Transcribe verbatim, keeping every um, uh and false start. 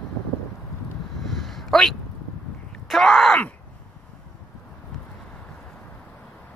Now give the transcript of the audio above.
Oi! Come on!